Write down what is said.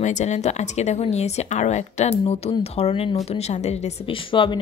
My channel. তো আজকে দেখো নিয়েছি আরও একটা নতুন ধরনের নতুন স্বাদের রেসিপি, সোয়াবিনের।